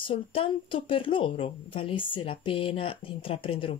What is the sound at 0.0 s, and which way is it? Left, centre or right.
Speech, centre.